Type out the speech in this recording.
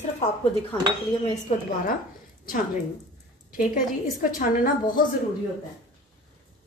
सिर्फ आपको दिखाने के लिए मैं इसको दोबारा छान रही हूँ। ठीक है जी, इसको छानना बहुत ज़रूरी होता है।